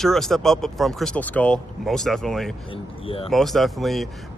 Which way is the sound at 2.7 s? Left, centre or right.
Left.